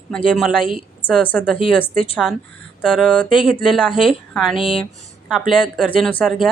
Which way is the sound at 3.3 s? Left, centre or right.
Left.